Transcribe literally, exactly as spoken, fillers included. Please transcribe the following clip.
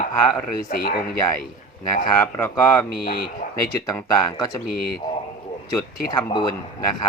พระฤาษีองค์ใหญ่นะครับ แล้วก็มีในจุดต่างๆ ก็จะมี จุดที่ทำบุญนะครับ